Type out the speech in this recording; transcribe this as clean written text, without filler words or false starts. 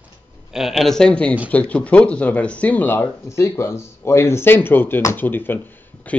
And the same thing if you take two proteins that are very similar in sequence, or even the same protein in two different